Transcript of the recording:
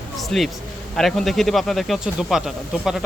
Sleeves. আর এখন দেখিয়ে দেবো আপনাদেরকে হচ্ছে দোপাট্টাটা। দোপাট্টাটা।